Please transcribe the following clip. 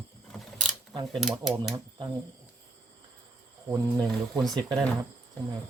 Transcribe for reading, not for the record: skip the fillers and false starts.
ตั้งเป็นโหมดโอห์มนะครับ ตั้ง คูณ1หรือคูณ10ก็ได้นะครับใช่ไหมครับ